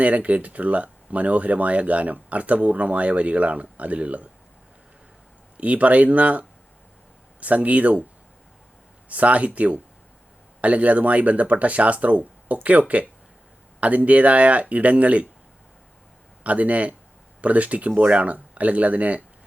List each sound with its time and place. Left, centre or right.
0.0 s speech: right
5.5 s speech: right
9.0 s speech: right
16.4 s speech: right